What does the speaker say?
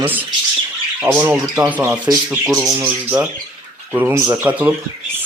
Abone olduktan sonra Facebook grubumuza katılıp.